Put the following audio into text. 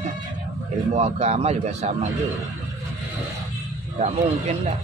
Ilmu agama juga sama juga. Nggak mungkin dah.